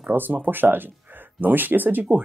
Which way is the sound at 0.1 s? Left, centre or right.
Right.